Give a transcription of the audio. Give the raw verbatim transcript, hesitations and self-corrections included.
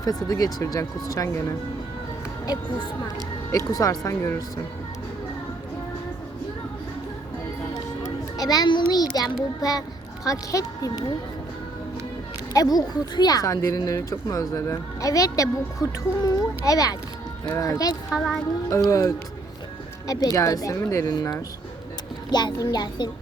Fesadı geçireceksin, kusacaksın gene. E kusma. E kusarsan görürsün. E ben bunu yiyeceğim. Bu pa- paket mi bu? E bu kutu ya. Sen derinleri çok mu özledin? Evet de bu kutu mu? Evet. Evet. Paket falan değil. Evet. Evet. Evet. Gelsin mi derinler? Gelsin gelsin.